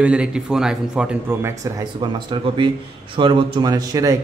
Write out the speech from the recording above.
লেভেলের একটি phone, iPhone 14 pro ম্যাক্সের high super master copy, সর্বোচ্চ মানের সেরা।